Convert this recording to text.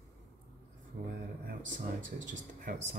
Where outside, so it's just outside.